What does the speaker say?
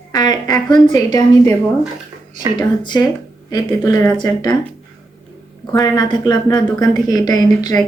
আর এখন যেটা আমি দেব সেটা হচ্ছে এই তেঁতুলের আচারটা। ঘরে না থাকলে আপনারা দোকান থেকে এটা এনে ট্রাই।